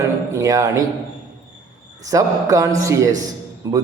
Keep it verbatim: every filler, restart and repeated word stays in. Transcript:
ஞானி சப்கான்சியஸ்.